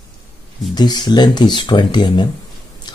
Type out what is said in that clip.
This length is 20 mm.